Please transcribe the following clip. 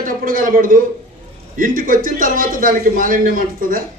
అప్పుడు కనబడదు, ఇంటికి వచ్చిన తర్వాత దానికి మాలిన్యం అంటుతుందా?